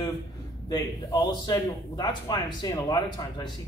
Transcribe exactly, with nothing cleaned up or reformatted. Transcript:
They all of a sudden, that's why I'm saying a lot of times I see.